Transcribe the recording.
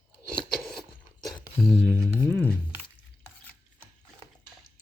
อืม